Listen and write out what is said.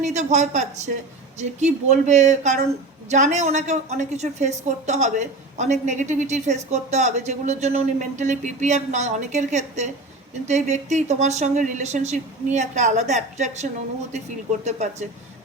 নিতে ভয় পাচ্ছে যে কি বলবে, কারণ জানে ওনাকে অনেক কিছু ফেস করতে হবে, অনেক নেগেটিভিটি ফেস করতে হবে, যেগুলোর জন্য উনি মেন্টালি প্রিপেয়ার নয় অনেকের ক্ষেত্রে। কিন্তু এই ব্যক্তি তোমার সঙ্গে রিলেশনশিপ নিয়ে একটা আলাদা অ্যাট্রাকশন, অনুভূতি ফিল করতে পারছে।